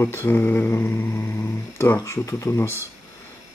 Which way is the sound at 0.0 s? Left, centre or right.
Left.